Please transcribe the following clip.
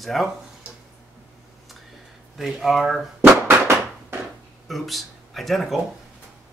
Out. They are, oops, identical.